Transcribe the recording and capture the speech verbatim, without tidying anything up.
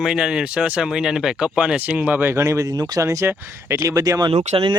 મહિનાની, છ છ મહિનાની ભાઈ કપાને સિંગમાં ભાઈ ઘણી બધી નુકસાની છે. એટલી બધી આમાં નુકસાની.